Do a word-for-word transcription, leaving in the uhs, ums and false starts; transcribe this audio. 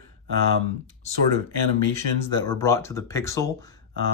um, sort of animations that were brought to the Pixel.